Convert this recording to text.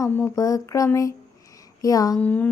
উপক্রমে। Young.